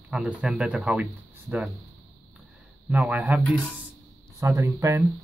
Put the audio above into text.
understand better how it's done. Now I have this soldering pen.